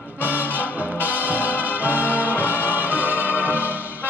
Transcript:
(no speech)